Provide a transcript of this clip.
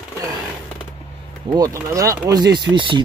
Вот она, да, вот здесь висит.